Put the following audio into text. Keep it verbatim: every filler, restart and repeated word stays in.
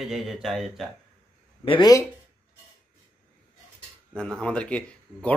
যে যে চা, এই যে চা বেবি, না না আমাদেরকে।